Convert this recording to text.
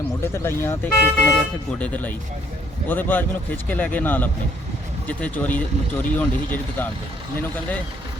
موڈھے تے لائیاں تے اک میرے ایتھے گوڈے تے لائی۔ اوہدے بعد مینوں کھچ کے لے گئے نال اپنے، جتھے چوری چوری ہون ڈئی سی جیہڑی دکان تے۔ مینوں کہندے۔